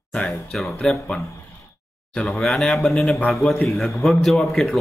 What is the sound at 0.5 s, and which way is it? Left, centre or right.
Speech, centre.